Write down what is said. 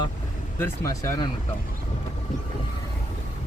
ഇതൊരു ശ്മശാനാണ് കേട്ടോ.